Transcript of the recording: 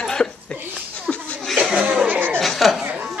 Perfect.